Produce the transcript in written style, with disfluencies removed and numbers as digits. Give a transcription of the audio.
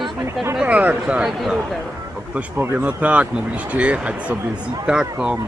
W internecie Tak. Bo ktoś powie, no tak, mogliście jechać sobie z Itaką.